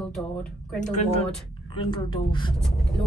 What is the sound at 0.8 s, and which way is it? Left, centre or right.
A woman's voice, centre.